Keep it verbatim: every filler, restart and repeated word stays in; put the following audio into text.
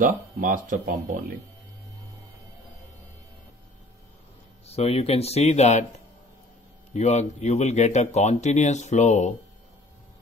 The master pump only. So you can see that you are you will get a continuous flow.